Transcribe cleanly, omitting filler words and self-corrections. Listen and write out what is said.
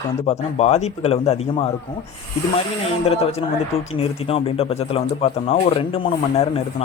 வந்து பார்த்தோன்னா பாதிப்புகள் வந்து அதிகமாக இருக்கும். இது மாதிரியான இயந்திரத்தை வச்சு நம்ம வந்து தூக்கி நிறுத்திட்டோம் அப்படின்ற பட்சத்தில் வந்து பார்த்தோம்னா ஒரு 2-3 மணி நேரம் நிறுத்தினா.